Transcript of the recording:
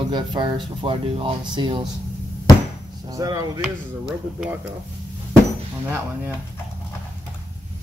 Good first before I do all the seals. So, Is that all it is? Is a rubber block off? On that one, yeah.